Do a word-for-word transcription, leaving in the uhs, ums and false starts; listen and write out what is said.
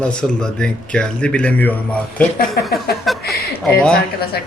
Nasıl da denk geldi bilemiyorum artık. Evet Ama arkadaşlar.